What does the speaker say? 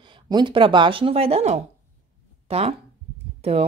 Muito pra baixo não vai dar não, tá? Então,